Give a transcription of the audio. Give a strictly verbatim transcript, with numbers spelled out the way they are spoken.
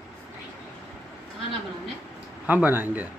खाना बनाने। हम बनाएंगे।